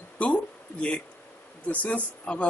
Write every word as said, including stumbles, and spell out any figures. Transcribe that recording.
To A. This is our.